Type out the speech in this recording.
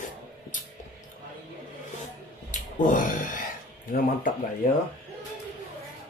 Wah, ini mantap gaya.